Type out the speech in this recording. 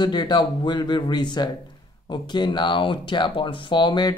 The data will be reset. Okay, now tap on format.